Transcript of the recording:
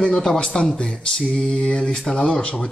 Denota bastante si el instalador, sobre